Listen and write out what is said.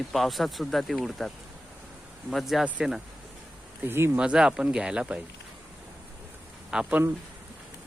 पावसात सुद्धा ते उडतात. मज्जा असते ना, तर ही मजा आपण घ्यायला पाहिजे. आपण.